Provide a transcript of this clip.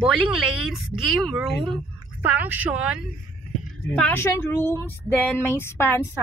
Bowling lanes, game room, function rooms, then may spa.